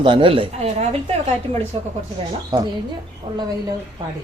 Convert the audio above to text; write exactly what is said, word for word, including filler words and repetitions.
താനും അല്ലേ? ആ, രാവിലത്തെ കാറ്റും വെളിച്ചമൊക്കെ കുറച്ച് വേണം. അത് കഴിഞ്ഞ് ഉള്ള വെയിൽ പാടില്ല.